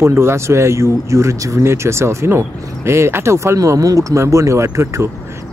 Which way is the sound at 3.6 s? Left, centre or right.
Right.